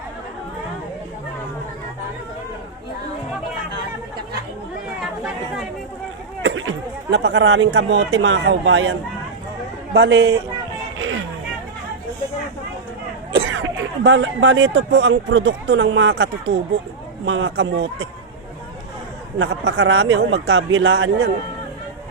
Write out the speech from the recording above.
Napakaraming kamote, mga kaubayan. Bali ito po ang produkto ng mga katutubo, mga kamote. Napakarami, oh, magkabilaan yan. Oh.